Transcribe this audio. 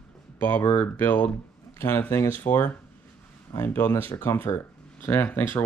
bobber build kind of thing is for. I'm building this for comfort. So yeah, thanks for